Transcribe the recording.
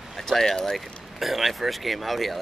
I tell you, like, when I first came out here,